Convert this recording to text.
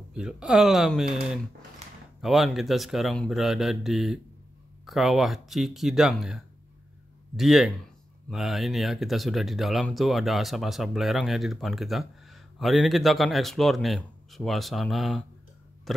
Alamin. Kawan, kita sekarang berada di Kawah Cikidang ya, Dieng. Nah ini ya, kita sudah di dalam tuh, ada asap-asap belerang ya di depan kita. Hari ini kita akan explore nih suasana.